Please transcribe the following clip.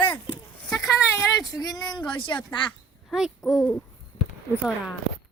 착한 아이를 죽이는 것이었다. 아이고, 웃어라.